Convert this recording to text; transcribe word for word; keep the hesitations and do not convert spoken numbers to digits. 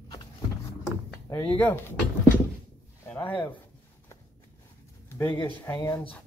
There you go. And I have biggest hands.